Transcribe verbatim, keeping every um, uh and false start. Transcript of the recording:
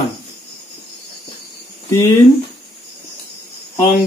তিন।